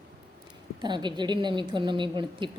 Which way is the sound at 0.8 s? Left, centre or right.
Centre.